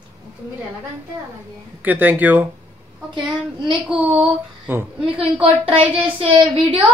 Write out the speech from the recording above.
Okay, మీరు ఎలాగంటే అలాగే. Okay, thank you. Okay, మీకు ఇంకో ట్రై చేసే వీడియో.